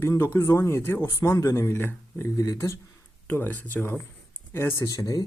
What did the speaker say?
1917 Osmanlı dönemiyle ilgilidir. Dolayısıyla cevap E seçeneği.